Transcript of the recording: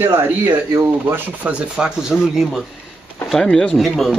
Cutelaria, eu gosto de fazer faca usando lima. Tá, é mesmo? Limando.